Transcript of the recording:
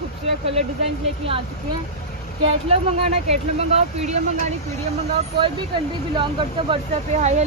खूबसूरत colour design लेके आ चुके हैं। कैटलॉग मंगाना कैटलॉग मंगाओ, पीडीएफ मंगानी पीडीएफ मंगाओ, कोई भी कंट्री बिलोंग करते हो व्हाट्सएप पे हाई।